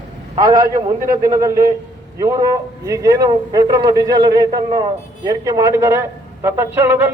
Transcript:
ಹಾಗಾಗಿ ಮುಂದಿನ ದಿನದಲ್ಲಿ ಇವರು ಈಗೇನು ಪೆಟ್ರೋಲ್ ಡೀಸೆಲ್ ರೇಟನ್ನು ಏರಿಕೆ ಮಾಡಿದರೆ ತತ್ಕ್ಷಣದಲ್ಲಿ.